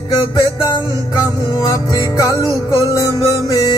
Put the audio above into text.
බෙදන් කමු අපි කළු කොළඹ මේ.